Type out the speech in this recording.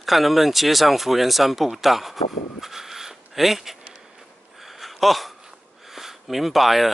看能不能接上福源山步道。哎，哦，明白了。